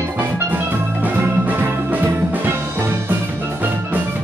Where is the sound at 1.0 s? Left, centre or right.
Right.